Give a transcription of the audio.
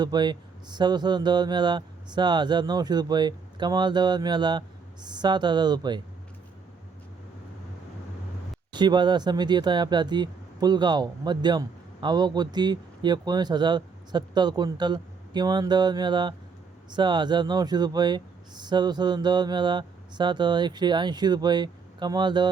रुपये. सर्वसाधारण दर मिळाला 6,900 रुपये. कमाल दर मिळाला 7,000 रुपये. कृषी बाजार समिती येत आहे आपल्या ती पुलगाव मध्यम. आवक होती 19,070 क्विंटल. किमान दर मिळाला 6,900 रुपये. सर्वसाधारण दर मिळाला 7,180 रुपये. कमाल दर.